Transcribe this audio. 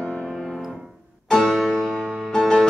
(no speech)